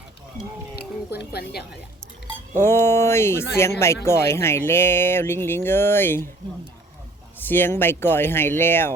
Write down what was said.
หมู่คนขวัญเจ้าหั่นแหละ โอ้ย เสียงใบก่อยไห้แล้ว ลิงลิงเอ้ย เสียงใบก่อยไห้แล้ว